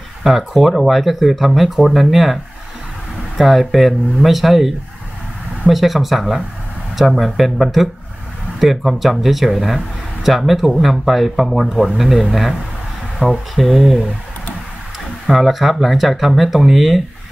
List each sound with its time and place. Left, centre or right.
0.2 s speech: centre
3.3 s speech: centre
13.2 s speech: right
13.6 s speech: centre
15.2 s speech: centre